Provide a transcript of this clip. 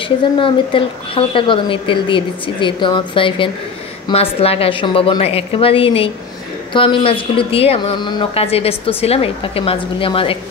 সেজন্য আমি তেল হালকা গরমে তেল দিয়ে দিচ্ছি, যেহেতু আমার ফ্রাই প্যান মাছ লাগার সম্ভাবনা একেবারেই নেই। তো আমি মাছগুলো দিয়ে আমার অন্যান্য কাজে ব্যস্ত ছিলাম। এই ফাঁকে মাছগুলি আমার এক